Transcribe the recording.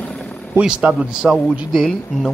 O estado de saúde dele não